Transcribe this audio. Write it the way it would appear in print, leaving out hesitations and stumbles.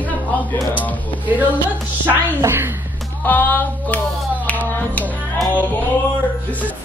You have all gold. Yeah, all gold. It'll look shiny. All gold. All gold. All gold. This is.